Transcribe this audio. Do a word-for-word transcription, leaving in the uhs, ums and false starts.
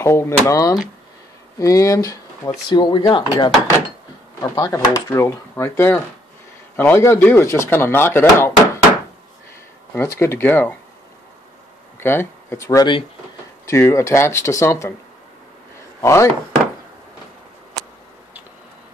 Holding it on, and let's see what we got. We got our pocket holes drilled right there. And all you gotta do is just kinda knock it out, and that's good to go. Okay, it's ready to attach to something. All right.